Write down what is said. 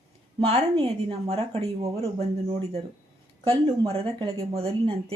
ಮಾರನೆಯ ದಿನ ಮರ ಕಡಿಯುವವರು ಬಂದು ನೋಡಿದರು. ಕಲ್ಲು ಮರದ ಕೆಳಗೆ ಮೊದಲಿನಂತೆ.